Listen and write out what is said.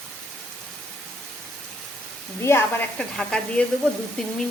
দিয়ে আবার একটা ঢাকা দিয়ে দেবো 2-3 মিনিট।